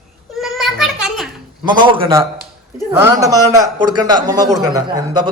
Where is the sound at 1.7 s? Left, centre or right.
Centre.